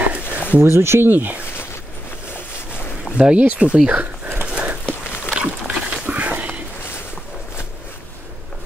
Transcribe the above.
В изучении. Да, есть тут их.